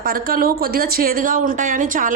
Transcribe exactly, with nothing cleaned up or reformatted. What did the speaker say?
పరకలు కొద్దిగా చేదుగా ఉంటాయని చాలా.